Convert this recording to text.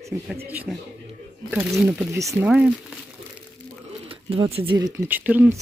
Симпатичная. Корзина подвесная. 29 на 14.